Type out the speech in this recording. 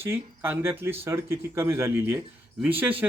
कांद्यातली सड किती कमी झालेली आहे. विशेष.